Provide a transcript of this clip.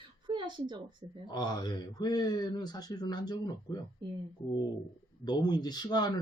후회하신 적 없으세요? 아, 예. 후회는 사실은 한 적은 없고요. 예. 너무 이제 시간을